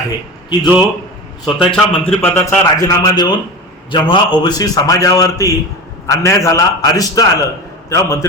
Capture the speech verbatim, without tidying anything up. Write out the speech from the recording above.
आहे की जो स्वतःच्या मंत्रिपदाचा राजीनामा देऊन जेव्हा ओबीसी समाजावरती अन्याय झाला, अरिष्ट आलं, तेव्हा मंत्री.